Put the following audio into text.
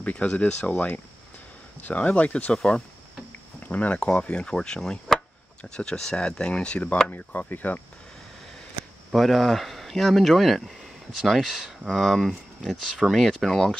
Because it is so light. So I've liked it so far. I'm out of coffee, unfortunately. That's such a sad thing when you see the bottom of your coffee cup. But yeah, I'm enjoying it. It's nice. It's for me, it's been a long